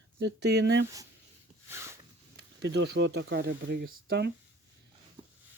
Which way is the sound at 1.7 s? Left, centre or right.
Centre.